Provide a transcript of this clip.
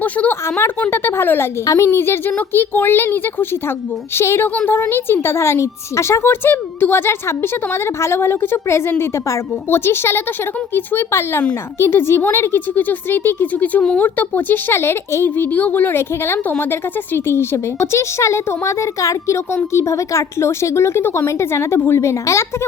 শুধু আমার কোনটাতে ভালো লাগে, আমি নিজের জন্য কি করলে নিজে খুশি থাকবো, সেই রকম ধরনেরই চিন্তাধারা নিচ্ছি। আশা করছি 2026-এ তোমাদের ভালো ভালো কিছু প্রেজেন্ট দিতে পারবো। 25 সালে তো সেরকম কিছুই পারলাম না, কিন্তু জীবনের কিছু কিছু স্মৃতি, কিছু কিছু মুহূর্ত 25 সালের এই ভিডিওগুলো রেখে গেলাম তোমাদের কাছে স্মৃতি হিসেবে। 25 সালে তোমাদের কার কিরকম কিভাবে কাটলো সেগুলো কিন্তু কমেন্টে জানাতে ভুলবে না। মেলার থেকে।